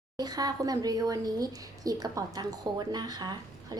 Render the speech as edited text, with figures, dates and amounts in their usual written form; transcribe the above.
ดีค่ะคุณแหม่มรีวิววันนี้หยิบกระเป๋าตังโค้ชนะคะเขาเรียก